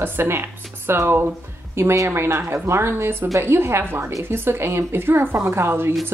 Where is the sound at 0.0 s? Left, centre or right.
Right.